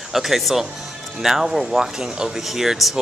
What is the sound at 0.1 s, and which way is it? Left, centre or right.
Speech, centre.